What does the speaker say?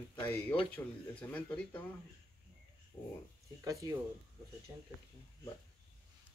38 el cemento ahorita, ¿va? Sí, casi los 80. Va.